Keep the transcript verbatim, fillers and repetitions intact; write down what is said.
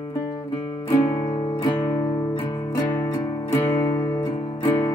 (no speech)